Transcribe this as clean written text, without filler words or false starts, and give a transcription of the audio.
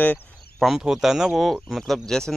Pump होता है ना, वो मतलब जैसे।